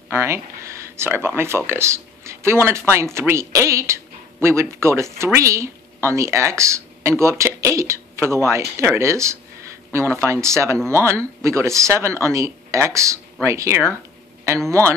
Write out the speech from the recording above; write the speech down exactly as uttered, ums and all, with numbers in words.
All right? Sorry about my focus. If we wanted to find three, eight, we would go to three on the x and go up to eight for the y. There it is. We want to find seven, one. We go to seven on the x right here and one.